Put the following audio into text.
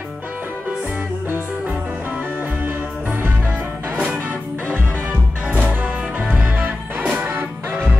The senator's prize.